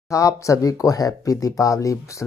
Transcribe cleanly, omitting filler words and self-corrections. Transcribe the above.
आप सभी को हैप्पी दीपावली।